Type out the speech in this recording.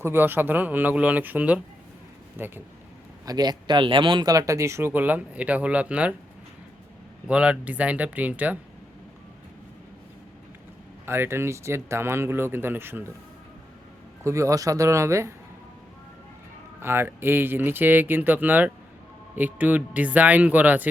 খুবই অসাধারণ, ওড়নাগুলো অনেক সুন্দর। দেখেন, আগে একটা লেমন কালারটা দিয়ে শুরু করলাম। এটা হলো আপনার গলার ডিজাইনটা, প্রিন্টটা, আর এটার নিচের দামানগুলো কিন্তু অনেক সুন্দর, খুবই অসাধারণ হবে। আর এই যে নিচে কিন্তু আপনার একটু ডিজাইন করা আছে।